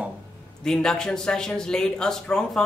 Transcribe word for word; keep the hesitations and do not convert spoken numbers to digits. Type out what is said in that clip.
The induction sessions laid a strong foundation.